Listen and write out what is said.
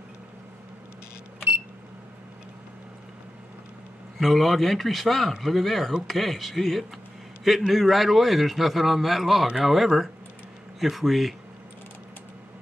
No log entries found. Look at there. Okay, see, it knew right away there's nothing on that log. However, if we